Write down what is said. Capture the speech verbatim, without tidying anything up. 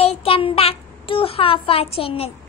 Welcome back to Hafa channel.